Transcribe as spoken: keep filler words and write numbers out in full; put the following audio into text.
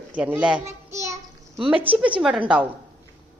അല്ലേ? ഉമ്മച്ചി പച്ചി ഇവിടെ ഉണ്ടാവും.